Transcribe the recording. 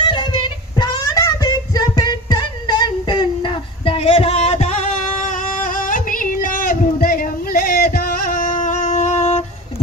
విని ప్రాణభిక్ష పెట్టండంటున్నా, దయరాదా మీలో హృదయం లేదా?